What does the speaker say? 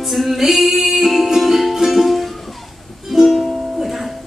To me. Oh, I got it.